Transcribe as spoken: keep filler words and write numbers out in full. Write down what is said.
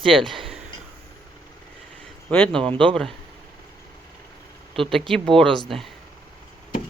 Постель. Видно вам добре? Тут такі борозди.